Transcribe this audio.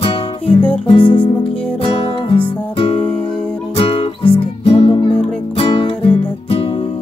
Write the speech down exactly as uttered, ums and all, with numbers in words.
Y de rosas no quiero saber, es que todo me recuerda a ti.